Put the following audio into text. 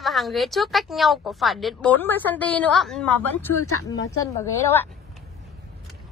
Và hàng ghế trước cách nhau có phải đến 40 cm nữa mà vẫn chưa chạm mà chân vào ghế đâu ạ.